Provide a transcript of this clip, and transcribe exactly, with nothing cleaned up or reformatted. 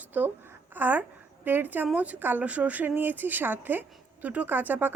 তো আর দেড় চামচ কালো সর্ষে নিয়েছি, সাথে দুটো কাঁচা পাকা।